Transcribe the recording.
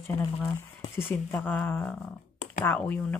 Siya ng mga 60 ka tao yung.